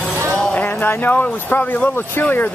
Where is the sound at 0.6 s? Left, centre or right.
Left.